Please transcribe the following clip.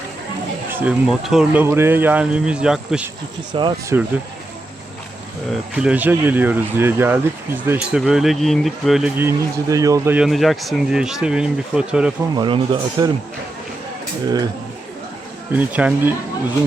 İşte motorla buraya gelmemiz yaklaşık 2 saat sürdü. Plaja geliyoruz diye geldik. Biz de işte böyle giyindik. Böyle giyinince de yolda yanacaksın diye işte benim bir fotoğrafım var. Onu da atarım. Beni kendi uzun